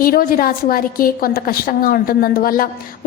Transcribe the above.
ఈ రోజు రాశి వారికి కొంత కష్టంగా ఉంటుంది. అందువల్ల.